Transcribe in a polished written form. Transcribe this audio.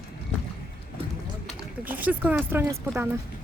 Także wszystko na stronie jest podane.